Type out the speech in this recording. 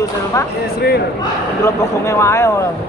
Pak. Yes, real. Delok bokonge wae.